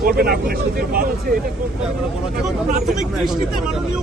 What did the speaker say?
বলবেন আগুনের সূত্রপাত? প্রাথমিক দৃষ্টিতে মাননীয়।